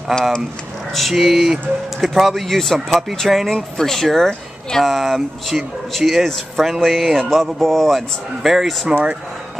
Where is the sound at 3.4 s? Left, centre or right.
Centre.